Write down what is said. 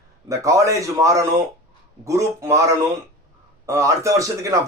இந்த காலேஜ் மாறணும், குரூப் மாறணும், அடுத்த வருஷத்துக்கு நான்.